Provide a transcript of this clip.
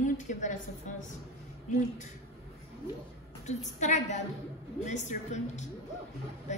Muito quebrar essa fase. Muito. Tudo estragado. Mr. Punk. Vai.